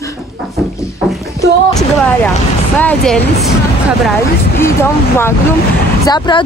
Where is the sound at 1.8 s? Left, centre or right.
Centre.